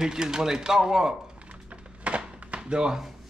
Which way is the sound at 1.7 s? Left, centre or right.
Right.